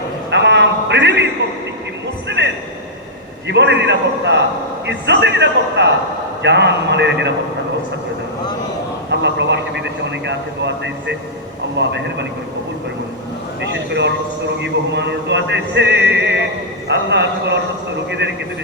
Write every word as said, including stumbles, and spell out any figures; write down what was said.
তামাম পৃথিবীর প্রত্যেকটি মুসলিমের জীবনের নিরাপত্তা, ইজ্জতের নিরাপত্তা, জান মালের নিরাপত্তা ব্যবস্থা করে দেন। আল্লাহ, প্রবাসী বিদেশে অনেকে আছে, দোয়া চাইছে, আল্লাহ মেহেরবানি করে কবুল করবেন। বিশেষ করে অসুস্থ রোগী বহু মানুষ দোয়া চাইছে। আল্লাহ, সকল অসুস্থ রোগীদেরকে তুমি।